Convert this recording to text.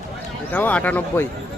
এটাও 98।